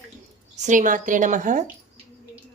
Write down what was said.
శ్రీమాత్రే నమః.